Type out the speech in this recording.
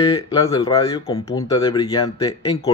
Las del radio con punta de brillante en color.